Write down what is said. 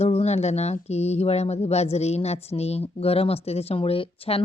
दळून आणलं ना की हिवाळ्यामध्ये बाजरी, नाचणी गरम असते, त्याच्यामुळे छान.